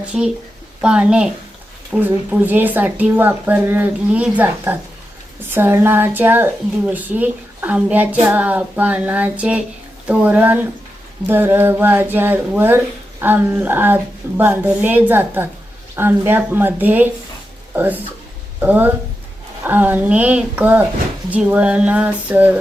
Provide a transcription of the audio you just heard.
ची पाने पूजेसाठी वापरली जातात. सणाच्या दिवशी आंब्याच्या पानाचे तोरण दरवाजावर बांधले जातात. आंब्यामध्ये अ आणि क जीवनसत्व.